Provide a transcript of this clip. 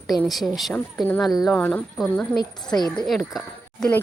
ഇട്ടതിന് ശേഷം പിന്നെ നല്ലോണം ഒന്ന് മിക്സ് ചെയ്ത് എടുക്കാം. ഇതിലേക്ക്.